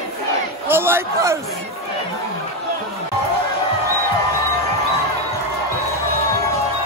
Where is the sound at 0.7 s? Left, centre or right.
Centre.